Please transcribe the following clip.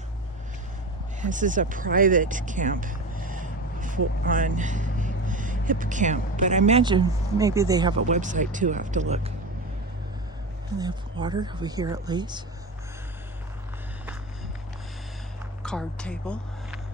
This is a private camp on Hipcamp, but I imagine maybe they have a website too. I have to look. And they have water over here at least. Card table.